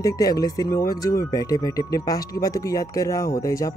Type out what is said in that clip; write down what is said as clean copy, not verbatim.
देखते हैं अगले सीन में वो एक जगह पे बैठे बैठे अपने पास्ट की बातों को याद कर रहा होता है, जहाँ।